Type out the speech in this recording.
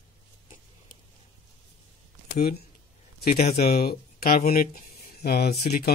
Good. So it has a carbonate silicon.